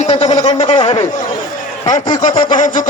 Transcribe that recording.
সিদ্ধান্ত বলে গণ্য করা হবে। প্রার্থীর কথা গ্রহণযোগ্য।